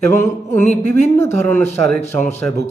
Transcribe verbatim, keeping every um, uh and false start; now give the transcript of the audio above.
এবং উনি বিভিন্ন ধরনের শারীরিক সমস্যায় ভুগছেন।